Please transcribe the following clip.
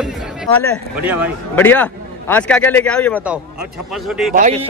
हाल है? बढ़िया भाई। बढ़िया। आज क्या क्या लेके आओ ये बताओ। और 5600 भाई।